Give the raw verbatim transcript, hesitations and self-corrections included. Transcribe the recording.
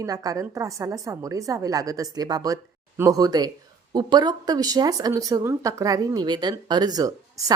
विनाकारण त्रासाला सामोरे जावे लागत असलेबाबत. महोदय, उपरोक्त विषयास अनुसरून तक्रारी निवेदन अर्ज.